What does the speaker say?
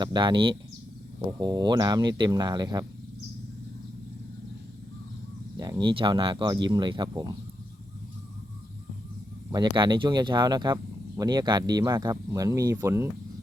สัปดาห์นี้ โอ้โห น้ำนี่เต็มนาเลยครับ อย่างนี้ชาวนาก็ยิ้มเลยครับผม บรรยากาศในช่วงเช้าๆนะครับ วันนี้อากาศดีมากครับ เหมือนมีฝน